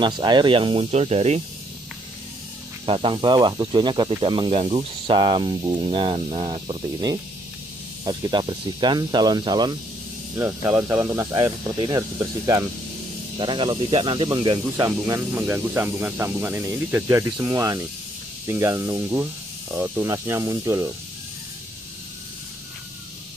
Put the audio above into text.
Tunas air yang muncul dari batang bawah, tujuannya agar tidak mengganggu sambungan. Nah, seperti ini harus kita bersihkan calon-calon tunas air seperti ini harus dibersihkan, karena kalau tidak nanti mengganggu sambungan-sambungan ini. Ini sudah jadi semua nih, tinggal nunggu tunasnya muncul.